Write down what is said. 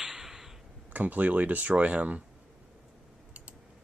Completely destroy him.